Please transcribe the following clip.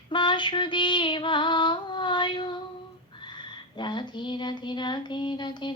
বাসুদেবায়। রাধে রাধে রাধে রাধে।